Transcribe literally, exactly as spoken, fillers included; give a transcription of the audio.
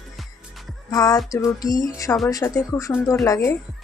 ভাত, রুটি সবার সাথে খুব সুন্দর লাগে।